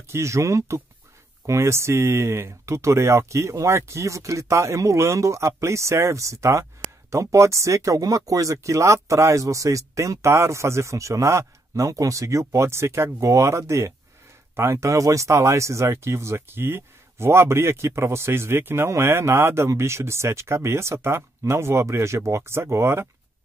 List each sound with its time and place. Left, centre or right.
0.1 s speech: right